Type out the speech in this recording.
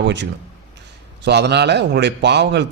வச்சுக்கணும். ஸோ அதனால் உங்களுடைய பாவங்கள்.